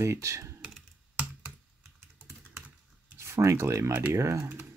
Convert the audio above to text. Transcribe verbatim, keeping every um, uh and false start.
Frankly, my dear.